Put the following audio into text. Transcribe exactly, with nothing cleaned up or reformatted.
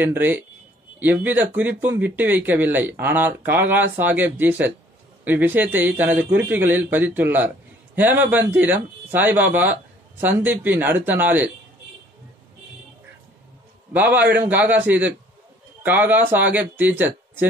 என்று எவ்வித குறிப்பும் விட்டு வைக்கவில்லை. ஆனால் காகா சாஹேப் தீட்சித் இவ்விஷயத்தை தனது குறிப்புகளில் பதித்துள்ளார். ஹேமபந்திடம் சாய்பாபா சந்திப்பின் அடுத்த நாளில் பாபாவிடம் காகா செய்த காகா சாஹேப் தீட்சித்.